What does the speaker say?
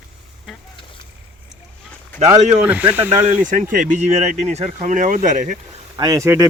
ડાળીઓ અને પેટા ડાળીઓની સંખ્યા બીજી વેરાયટીની સરખામણીએ વધારે છે. અહીંયા શેઢે.